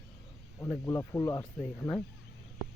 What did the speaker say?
অনেকগুলা ফুল আসছে এখানে।